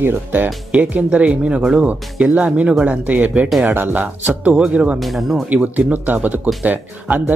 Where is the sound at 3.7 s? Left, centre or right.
Right.